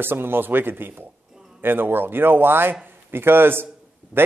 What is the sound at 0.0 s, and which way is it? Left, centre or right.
Speech, right.